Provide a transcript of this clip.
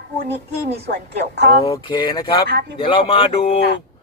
ผู้นี้ที่มีส่วนเกี่ยวข้อง โอเคนะครับ เดี๋ยวเรามาดู